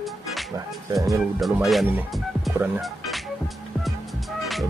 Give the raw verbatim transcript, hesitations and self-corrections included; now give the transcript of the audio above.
Nah, kayaknya udah lumayan ini ukurannya.